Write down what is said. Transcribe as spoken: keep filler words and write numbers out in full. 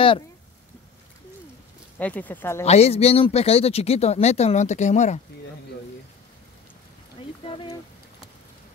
Este se sale. Ahí viene un pescadito chiquito, métanlo antes que se muera. Sí, déjenlo ahí. Ahí está, veo.